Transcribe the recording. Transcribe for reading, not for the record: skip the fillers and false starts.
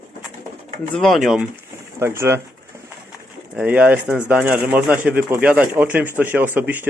Dzwonią. Także ja jestem zdania, że można się wypowiadać o czymś, co się osobiście